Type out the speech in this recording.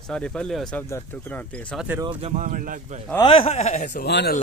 ساݙے پلے ہوئے صفدر ٹکراں تے، ساتھے رعب ڄماوݨ لڳ پئے۔ ہائے ہائے ہائے، سبحان اللہ۔